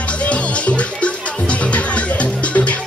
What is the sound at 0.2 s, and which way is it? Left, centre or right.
Music, left.